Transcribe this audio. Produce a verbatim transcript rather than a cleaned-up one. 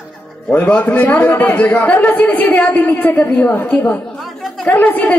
कोई बात नहीं, तेरा पड़ जाएगा। कर लो सीधे सीधे, आधी नीचे कर रही हो आपकी बात, कर लो सीधे।